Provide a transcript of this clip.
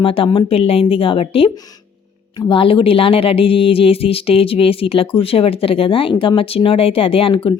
మా తమ్ముని పెళ్ళి అయింది కాబట్టి వాళ్ళు కూడా ఇలానే రెడీ చేసి స్టేజ్ వేసి ఇట్లా కూర్చోబెడతారు కదా. ఇంకా మా చిన్నోడైతే అదే అనుకుంటున్నాడు.